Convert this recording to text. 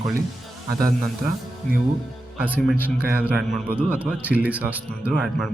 ಅದಾದ ನಂತರ ನೀವು ಹಸಿಮೆಣ್ಸಿನ್ಕಾಯಿ ಆದರೂ ಆ್ಯಡ್ ಮಾಡ್ಬೋದು ಅಥವಾ ಚಿಲ್ಲಿ ಸಾಸ್ನಾದರೂ ಆ್ಯಡ್ ಮಾಡ್ಬೋದು.